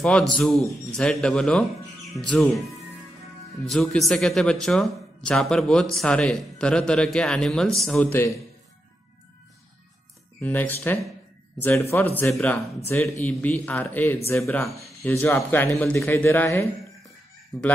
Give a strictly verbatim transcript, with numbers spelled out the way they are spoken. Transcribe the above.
For zoo, Z double O zoo. Zoo किसे कहते हैं बच्चों? जहां पर बहुत सारे तरह तरह के एनिमल्स होते हैं। नेक्स्ट है Z for zebra, Z E B R A zebra. ये जो आपको एनिमल दिखाई दे रहा है। ब्लैक।